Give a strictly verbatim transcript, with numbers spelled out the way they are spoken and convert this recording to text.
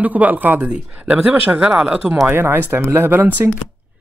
عندكم بقى القاعدة دي، لما تبقى شغال على atom معينة عايز تعمل لها balancing.